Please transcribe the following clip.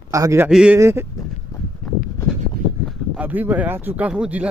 आगे आइए। अभी मैं आ चुका हूँ जिला।